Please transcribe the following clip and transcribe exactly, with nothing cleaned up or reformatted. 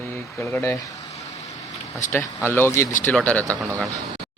ಈ ಕೆಳಗಡೆ ಅಷ್ಟೇ. ಅಲ್ಲೋಗಿ ಡಿಸ್ಟಿಲ್ ವಾಟರ್ ತಗೊಂಡು ಹೋಗೋಣ.